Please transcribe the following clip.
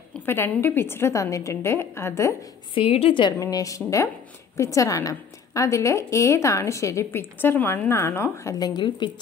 ഇപ്പോൾ രണ്ട് പിക്ചർ തന്നിട്ടുണ്ട്. അത് സീഡ് ജെർമിനേഷന്റെ പിക്ചറാണ്. അതിൽ ഏതാണ് ശരി? പിക്ചർ 1 ആണോ അല്ലെങ്കിൽ പിക്ചർ